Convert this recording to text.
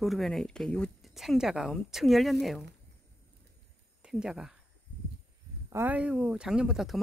도로변에 이렇게 요 탱자가 엄청 열렸네요. 탱자가. 아이고, 작년보다 더.